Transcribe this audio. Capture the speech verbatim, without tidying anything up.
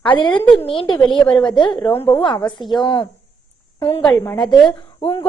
அதிலிருந்து மீண்டு வெளியே வருவது ரொம்பவும் அவசியம். உங்கள் மனது உங்கள்.